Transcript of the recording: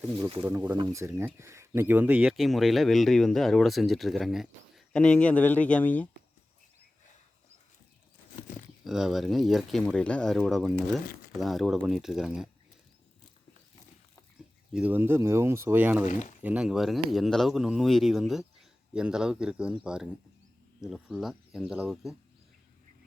உங்களுக்கு உடனுக்குடன் வந்து சேருங்க. இன்றைக்கி வந்து இயற்கை முறையில் வெள்ளரி வந்து அறுவடை செஞ்சிட்ருக்குறேங்க. என்ன எங்கே அந்த வெள்ளரி காமிங்க? இதாக பாருங்க, இயற்கை முறையில் அறுவடை பண்ணது இப்போ தான் அறுவடை பண்ணிகிட்ருக்குறேங்க. இது வந்து மிகவும் சுவையானதுங்க. என்ன இங்கே பாருங்கள், எந்த அளவுக்கு நுண்ணுயிரி வந்து எந்த அளவுக்கு இருக்குதுன்னு பாருங்கள். இதில் ஃபுல்லாக எந்த அளவுக்கு.